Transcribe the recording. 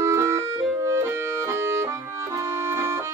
(no speech)